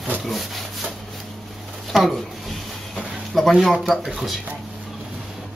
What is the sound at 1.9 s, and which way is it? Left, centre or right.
Speech, centre.